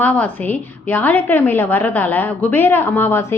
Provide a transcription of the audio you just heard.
அமாவாசை வியாழக்கிழமையில வர்றதால குபேர அமாவாசை.